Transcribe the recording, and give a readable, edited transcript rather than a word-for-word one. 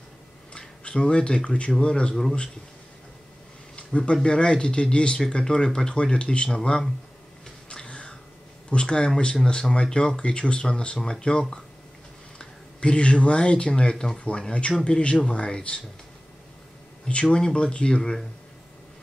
Что в этой ключевой разгрузке вы подбираете те действия, которые подходят лично вам, пуская мысли на самотек и чувства на самотек, переживаете на этом фоне, о чем переживается, ничего не блокируя.